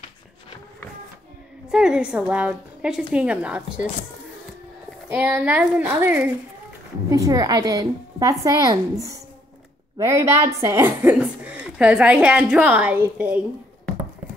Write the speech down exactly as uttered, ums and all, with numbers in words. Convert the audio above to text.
Sorry they're so loud. They're just being obnoxious. And that is another picture I did. That's sands. Very bad sands. Because I can't draw anything.